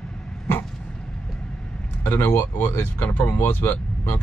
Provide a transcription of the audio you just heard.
I don't know what his kind of problem was, but okay.